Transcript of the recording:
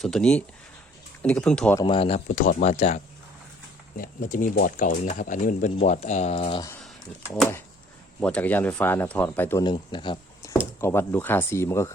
ส่วนตัวนี้ อันนี้ก็เพิ่งถอดออกมานะครับถอดมาจาก เนี่ยมันจะมีบอร์ดเก่าอยู่นะครับ อันนี้มันเป็นบอร์ด โอ้ย บอร์ดจักรยานไฟฟ้านะถอดไปตัวหนึ่งนะครับ ก็วัดดูค่า C มันก็